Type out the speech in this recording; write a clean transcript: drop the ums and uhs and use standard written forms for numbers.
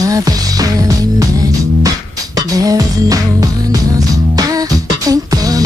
The first day we met, there is no one else I think of.